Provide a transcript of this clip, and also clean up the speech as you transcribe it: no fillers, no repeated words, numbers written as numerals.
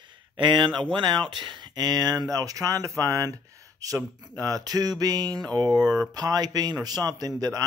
And I went out and I was trying to find some tubing or piping or something that